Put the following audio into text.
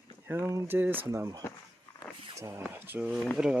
형제 소나무. 자, 쭉 내려가.